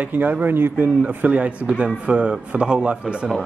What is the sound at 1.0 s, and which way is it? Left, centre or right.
Speech, right.